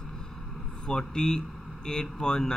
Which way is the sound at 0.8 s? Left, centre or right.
Centre.